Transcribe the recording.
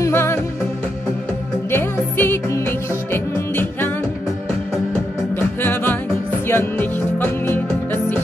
Mann, der sieht mich ständig an, doch er weiß ja nicht von mir, dass ich